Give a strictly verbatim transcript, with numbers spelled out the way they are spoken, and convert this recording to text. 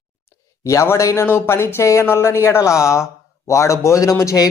ఎవడైనను పని చేయనొల్లని ఎడల వాడు భోజనము చేయ.